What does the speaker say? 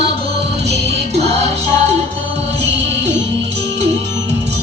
বলে ভাষা তরি।